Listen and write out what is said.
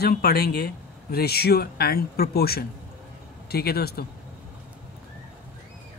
हम पढ़ेंगे ratio and proportion. ठीक है दोस्तों।